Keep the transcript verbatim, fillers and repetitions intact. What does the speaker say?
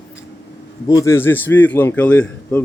Бути зі світлом, коли.